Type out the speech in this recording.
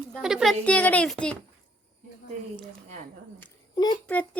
ഒരു പ്രത്യേക ടേസ്റ്റ്, ഒരു പ്രത്യേക.